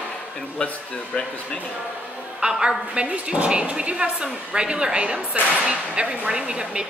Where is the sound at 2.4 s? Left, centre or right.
Right.